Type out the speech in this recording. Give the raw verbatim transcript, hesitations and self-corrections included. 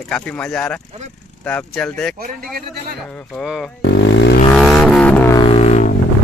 काफ़ी मज़ा आ रहा। तो अब चल देख। और इंडिकेटर चला हो।